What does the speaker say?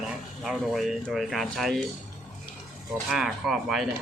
นะแล้วโดยการใช้ ตัวผ้าครอบไว้นะ